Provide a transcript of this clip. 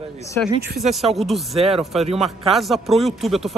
Se a gente fizesse algo do zero, faria uma casa pro YouTube. Eu tô